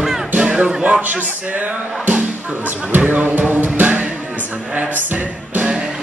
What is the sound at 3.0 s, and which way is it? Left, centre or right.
Music, right.